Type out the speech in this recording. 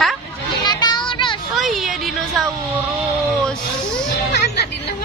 Hah? Dinosaurus. Oh iya, dinosaurus. Mana dinosaurus?